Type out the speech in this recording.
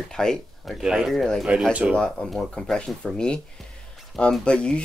Tight or tighter, like it has a lot more compression for me. But usually.